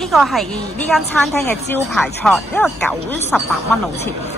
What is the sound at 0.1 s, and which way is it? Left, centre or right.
A woman's voice, centre.